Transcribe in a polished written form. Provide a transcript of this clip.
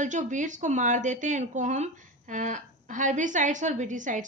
जो वीड्स को मार देते हैं उनको हम हर्बिसाइड्स और वीडिसाइड्स।